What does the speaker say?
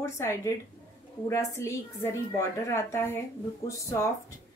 Four sided पूरा sleek जरी border आता है, बिल्कुल सॉफ्ट।